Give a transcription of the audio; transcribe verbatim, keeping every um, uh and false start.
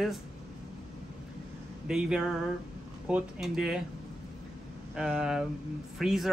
They were put in the uh, freezer.